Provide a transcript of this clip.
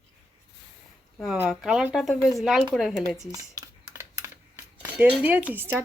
বাবা, কালারটা তো বেশ লাল করে ফেলেছিস। তেল দিয়েছিস?